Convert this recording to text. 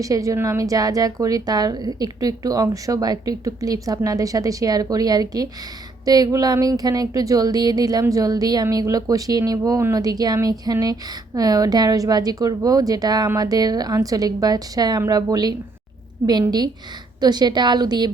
সেজন্য আমি যা যা করি তার একটু একটু অংশ বা একটু একটু ক্লিপস আপনাদের সাথে শেয়ার করি আর কি। তো এগুলো আমি এখানে একটু জল দিয়ে দিলাম, জল দিয়ে আমি এগুলো কষিয়ে নিব। অন্যদিকে আমি এখানে ঢ্যাঁড়স ভাজি করব, যেটা আমাদের আঞ্চলিক ভাষায় আমরা বলি ভেন্ডি। তো সেটা আলু দিয়ে।